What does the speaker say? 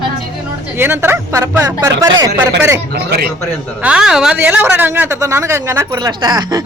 ಏನಂತಾರ? ಪರ್ಪರೆ ಪರ್ಪರೆ. ಅದ್ ಎಲ್ಲ ಹೊರಗ ಹಂಗ ಅಂತಾರ, ನನಗ ಹಂಗ ಅನ್ನಕ್ ಬರಲ್ಲ ಅಷ್ಟ.